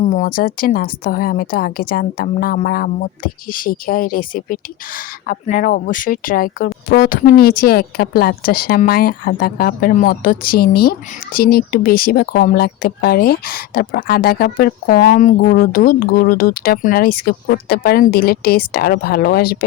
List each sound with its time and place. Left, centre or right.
0.0 s speech: left